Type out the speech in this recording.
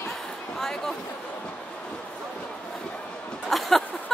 아이고.